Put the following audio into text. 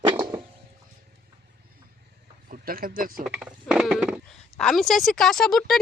ভুট্টা খেতে দেখছো? আমি চাইছি কাঁচা ভুট্টা।